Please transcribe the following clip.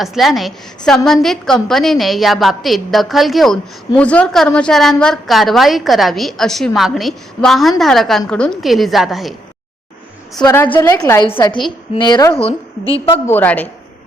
असल्याने संबंधित कंपनीने या बाबतीत दखल घेऊन मुजोर कर्मचाऱ्यांवर कारवाई करावी अशी मागणी वाहनधारकांकडून केली जात आहे. स्वराज्यलेख लाईव्हसाठी नेरळहून दीपक बोराडे.